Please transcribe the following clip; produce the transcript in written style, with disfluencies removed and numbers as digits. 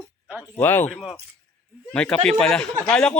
Wow. May kape pala. Akala ko.